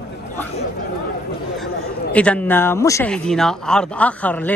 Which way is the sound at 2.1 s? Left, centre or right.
Centre.